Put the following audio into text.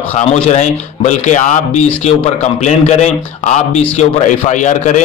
खामोश रहें, बल्कि आप भी इसके ऊपर कंप्लेंट करें, आप भी इसके ऊपर FIR करें।